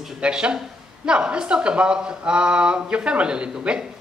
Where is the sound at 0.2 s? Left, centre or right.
Right.